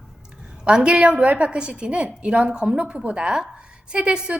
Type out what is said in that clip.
왕길역 로얄파크시티는 이런 검로프보다 세대수